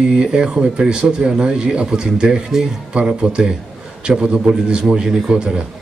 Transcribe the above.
Έχουμε περισσότερη ανάγκη από την τέχνη παρά ποτέ και από τον πολιτισμό γενικότερα.